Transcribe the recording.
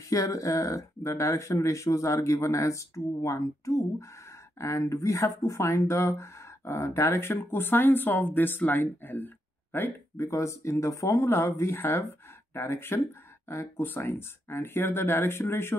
Here the direction ratios are given as 2, 1, 2, and we have to find the direction cosines of this line L, right? Because in the formula we have direction cosines, and here the direction ratios